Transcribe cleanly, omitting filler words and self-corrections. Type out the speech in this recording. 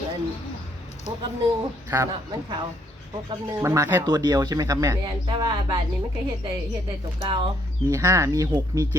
อัน6 กับ 1 ครับ เนาะมันเข้า6 กับ 1 มันมาแค่ตัวเดียวใช่ไหมครับแม่ แม่นแต่ว่าบาทนี้มันก็เฮ็ดได้ตัวเก่า มี 5 มี 6 มี